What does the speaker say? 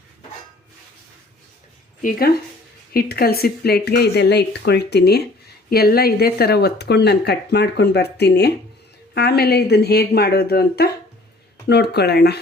ಈಗ ಹಿಟ್ಟು ಕಲಸಿದ ಪ್ಲೇಟ್ಗೆ ಇದೆಲ್ಲ ಇಟ್ಕೊಳ್ತೀನಿ. ಎಲ್ಲ ಇದೇ ಥರ ಒತ್ಕೊಂಡು ನಾನು ಕಟ್ ಮಾಡ್ಕೊಂಡು ಬರ್ತೀನಿ. ಆಮೇಲೆ ಇದನ್ನು ಹೇಗೆ ಮಾಡೋದು ಅಂತ ನೋಡ್ಕೊಳ್ಳೋಣ.